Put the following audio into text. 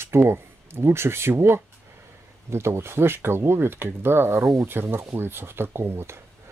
Что лучше всего вот эта вот флешка ловит, когда роутер находится в таком вот.